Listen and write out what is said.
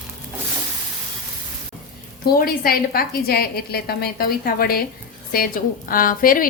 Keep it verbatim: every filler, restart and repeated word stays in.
થોડી સાઈડ પાકી જાય એટલે તમે તવીથા વડે સહેજ ફેરવી.